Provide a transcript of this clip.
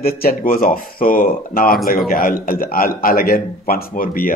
The chat goes off. So now I'm like, okay, I'll again once more be